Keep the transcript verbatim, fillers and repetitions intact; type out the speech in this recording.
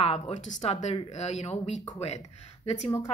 Or to start the uh, you know week with. Let's see more.